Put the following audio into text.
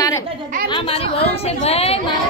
આ મારી બહુ છે ભાઈ. મારે.